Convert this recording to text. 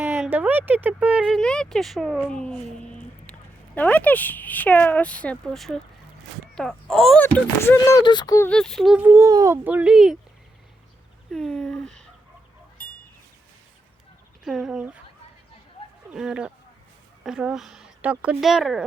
Давайте тепер, знаєте, що? Давайте ще ось це пишу. Так. О, тут вже треба складати слово, блін. Так, де?